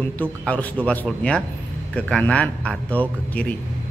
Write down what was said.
Untuk arus 12 voltnya ke kanan atau ke kiri.